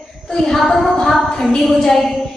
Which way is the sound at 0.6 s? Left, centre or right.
Centre.